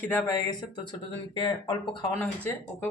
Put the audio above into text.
খিদা পেয়ে গেছে, তো ছোটোজনকে অল্প খাওয়ানো হয়েছে, ওকে।